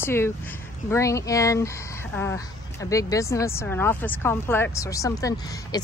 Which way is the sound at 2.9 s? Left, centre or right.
Centre.